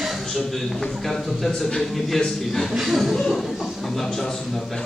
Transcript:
Żeby tu w kartotece tej niebieskiej, bo nie ma czasu na takie.